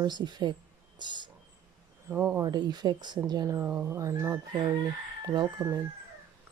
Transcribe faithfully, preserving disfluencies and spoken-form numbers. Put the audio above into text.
Effects or the effects in general are not very welcoming.